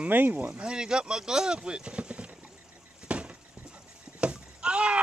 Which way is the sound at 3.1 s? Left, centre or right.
Right.